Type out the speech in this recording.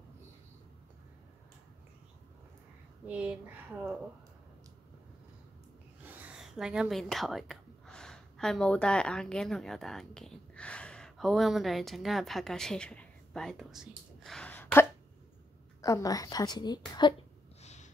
然後另一面頭係咁，係冇戴眼鏡同有戴眼鏡。好，咁我哋陣間係泊架車出嚟，擺喺度先。去，啊唔係，泊前啲，去。